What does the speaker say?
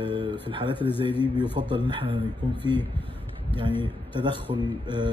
في الحالات اللي زي دي بيفضل ان إحنا يكون في يعني تدخل.